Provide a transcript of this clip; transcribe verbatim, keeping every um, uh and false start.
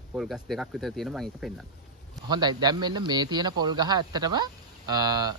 පොල් ගස් දෙකක් විතර තියෙනවා, මම ඒක පෙන්නන්නම්. හොඳයි, දැන් මෙන්න මේ තියෙන පොල් ගහ ඇත්තටම